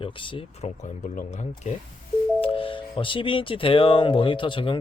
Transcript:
역시 브롱코 엠블럼과 함께 12인치 대형 모니터 적용.